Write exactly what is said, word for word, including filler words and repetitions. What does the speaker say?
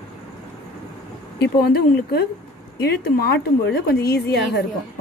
இப்போ வந்து உங்களுக்கு இழுத்து மாட்டும் பொழுது கொஞ்சம் ஈஸியாக இருக்கும்.